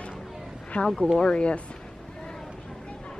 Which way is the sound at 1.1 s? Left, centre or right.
Left.